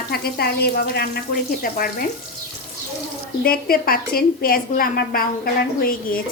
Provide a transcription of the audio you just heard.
থাকে তাহলে এভাবে রান্না করে খেতে পারবেন। দেখতে পাচ্ছেন পেঁয়াজগুলো আমার ব্রাউন কালার হয়ে গিয়েছে।